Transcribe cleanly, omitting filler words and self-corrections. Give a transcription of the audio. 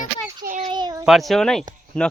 પરસેવો નહીં.